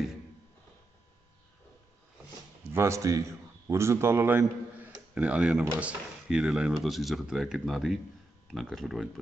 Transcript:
Was die horisontale lyn en die ander ene was hierdie lyn wat ons hier so getrek het na die linker verdwynpunt.